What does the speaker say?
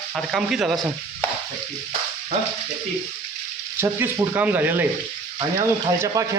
आता काम किती झालं असं? हां, 36 फूट काम झालेलं आहे आणि अजून खालच्या पाख्या.